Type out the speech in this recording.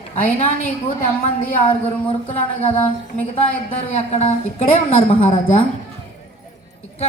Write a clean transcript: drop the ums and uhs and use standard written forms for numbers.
అయినా నీకు తెమ్మంది ఆరుగురు మురుకులను కదా, మిగతా ఇద్దరు ఎక్కడ? ఇక్కడే ఉన్నారు మహారాజా. ఇక్కడ.